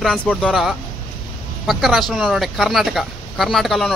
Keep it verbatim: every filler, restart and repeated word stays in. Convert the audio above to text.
Transport ద్వారా పక్క రాష్ట్రంలో ఉన్న కర్ణాటక కర్ణాటకలో.